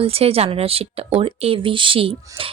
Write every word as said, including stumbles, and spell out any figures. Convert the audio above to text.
বলছে জানালার সিটটা ওর এবিসি।